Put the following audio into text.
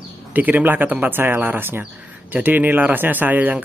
Dikirimlah ke tempat saya larasnya. Jadi ini larasnya saya yang